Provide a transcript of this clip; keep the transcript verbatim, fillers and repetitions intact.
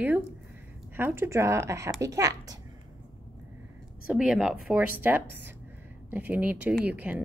You how to draw a happy cat. This will be about four steps. If you need to, you can.